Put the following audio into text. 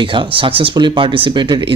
Successfully participated.